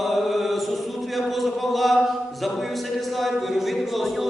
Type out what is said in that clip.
Сосуд твій апостола Павла, заповів все післав, робити благословення.